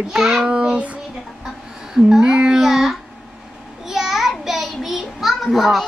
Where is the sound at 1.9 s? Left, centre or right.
Centre.